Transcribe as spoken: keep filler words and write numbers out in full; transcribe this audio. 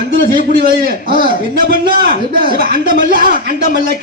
அந்த செய்யக்கூடிய வழியில ஆ. என்ன பண்ணா? என்ன? இவ அந்த மல்ல அந்த மல்ல.